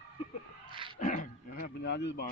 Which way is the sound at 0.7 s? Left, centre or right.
Centre.